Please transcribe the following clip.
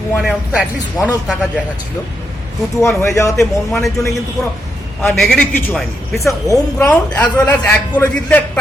1-এ অন্তত অ্যাটলিস্ট 1-1 থাকার জায়গা ছিল। 2-1 হয়ে যাওয়াতে মোহনবাগানের জন্য কিন্তু কোনো নেগেটিভ কিছু হয়নি। It's home ground as well as এক গোলে জিতলে।